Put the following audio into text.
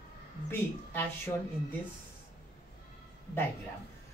B as shown in this diagram.